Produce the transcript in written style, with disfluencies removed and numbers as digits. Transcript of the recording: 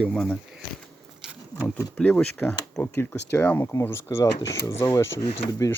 У мене тут плівочка. По кількості рамок можу сказати, що залишив їх здебільшого.